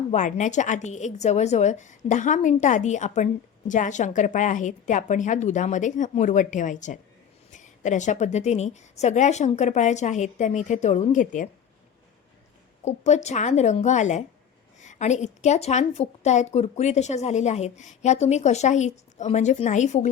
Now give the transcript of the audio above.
वाढण्याच्या आधी एक जवळजवळ 10 मिनटं आधी आपण ज्या शंकरपाळ्या आहेत त्या आपण ह्या दुधामध्ये मुरवत ठेवायच्या आहेत. तर अशा पद्धतीने सगळ्या शंकरपाळ्या ज्या आहेत त्या मी इथे तळून घेते. खूपच छान रंग आला आहे आणि इतक्या छान फुगतायत, कुरकुरीत अशा झालेल्या आहेत. ह्या तुम्ही कशाही म्हणजे नाही फुगल्या.